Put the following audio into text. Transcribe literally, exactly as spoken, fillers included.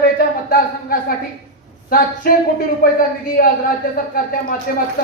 मतदारसंघासाठी सातशे कोटी रुपयाचा निधी आज राज्य सरकारच्या माध्यमातून.